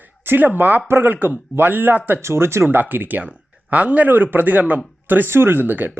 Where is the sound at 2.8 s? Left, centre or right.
Right.